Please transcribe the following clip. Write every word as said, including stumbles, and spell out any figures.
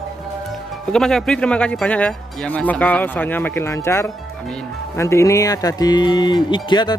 Oke Mas Febri, terima kasih banyak ya. Iya Mas, sama-sama. Semoga Usahanya makin lancar. Amin. Nanti ini ada di I G atau